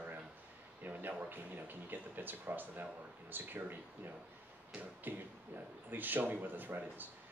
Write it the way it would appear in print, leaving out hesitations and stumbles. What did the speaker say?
You know, networking, you know, can you get the bits across the network? You know, security, you know, can you at least show me where the threat is?